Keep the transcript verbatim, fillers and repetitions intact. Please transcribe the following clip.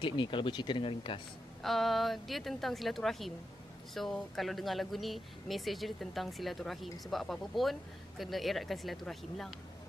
Klip ni kalau bercerita dengan ringkas. Uh, dia tentang silaturahim. So kalau dengar lagu ni, message dia tentang silaturahim. Sebab apa-apa pun kena eratkan silaturahim lah.